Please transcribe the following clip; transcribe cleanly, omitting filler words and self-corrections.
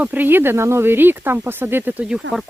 Приїде на Новий рік, там посадити тоді в парку.